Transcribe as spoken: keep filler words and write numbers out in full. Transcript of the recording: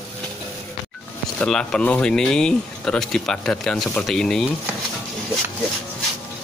Setelah penuh ini terus dipadatkan seperti ini.